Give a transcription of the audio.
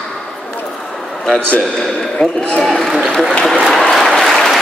That's it. Вот и все.